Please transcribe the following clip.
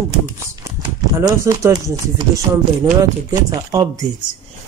Groups and also touch the notification bell in order to get our updates.